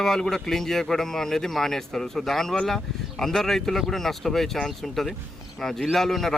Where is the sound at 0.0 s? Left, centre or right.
Centre.